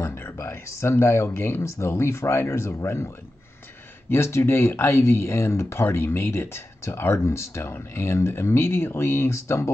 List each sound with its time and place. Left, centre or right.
0.0 s a sound: left
0.7 s speech: left
4.1 s speech: left